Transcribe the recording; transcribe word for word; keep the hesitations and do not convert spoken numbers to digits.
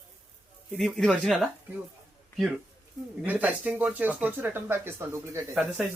ఇది ఇది ఒరిజినలా? Pure. Pure. మీరు టెస్టింగ్ కూడా చేసుకోవచ్చు, రిటర్న్ బ్యాక్ ఇస్తాం డూప్లికేట్. పెద్ద సైజ్.